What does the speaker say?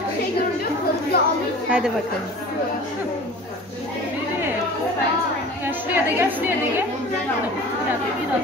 Hadi bakalım. Gel şuraya da gel, şuraya da gel. Bir dakika, biraz.